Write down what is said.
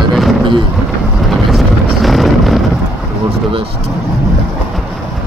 Towards the west.